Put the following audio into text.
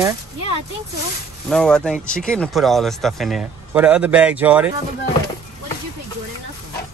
Yeah, I think so. No, I think she couldn't put all this stuff in there. What the other bag, Jordan? Another bag. What did you pick, Jordan? Nothing.